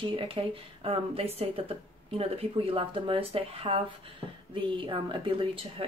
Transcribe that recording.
Okay, they say that the people you love the most, they have the ability to hurt.